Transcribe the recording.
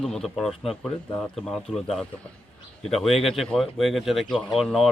মতো পড়াশোনা করে দাঁড়াতে, মাথা তুলে দাঁড়াতে পারে। যেটা হয়ে গেছে হয়ে গেছে, এটা কেউ হওয়ার নেওয়ার।